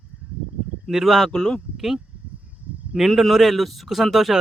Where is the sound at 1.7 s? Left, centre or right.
Centre.